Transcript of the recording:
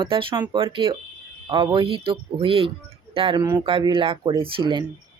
সম্পর্কে অবহিত হয়েই তার মোকাবিলা করেছিলেন।